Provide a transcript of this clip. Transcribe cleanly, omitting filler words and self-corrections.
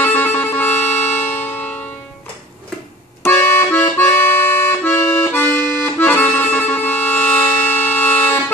(no speech)